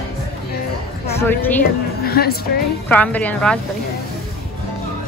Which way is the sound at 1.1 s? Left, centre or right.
Centre.